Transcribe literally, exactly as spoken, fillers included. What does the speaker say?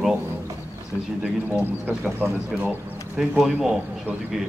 精神的にも難しかったんですけど、天候にも正直。